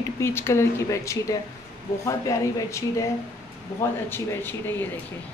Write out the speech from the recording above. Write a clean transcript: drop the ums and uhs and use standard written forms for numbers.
Peach colour की bedsheet है, बहुत प्यारी बेडशीट है, बहुत अच्छी बेडशीट है। ये देखिए।